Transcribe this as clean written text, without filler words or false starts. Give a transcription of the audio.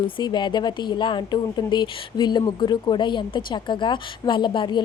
చూసి వేదవతి ఇలా అంటూ ఉంటుంది, వీళ్ళు ముగ్గురు కూడా ఎంత చక్కగా వాళ్ళ భార్యలు.